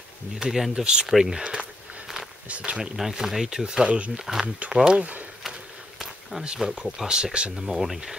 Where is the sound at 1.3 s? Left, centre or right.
Right.